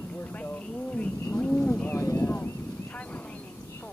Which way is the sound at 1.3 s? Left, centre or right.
Left.